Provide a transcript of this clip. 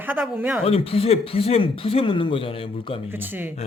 하다 보면 아니 붓에 묻는 거잖아요, 물감이. 그치.